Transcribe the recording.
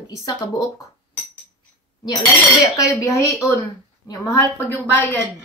Isa ka buok. Nya layo ba kayo biyaheon. Nya mahal pag yung bayad.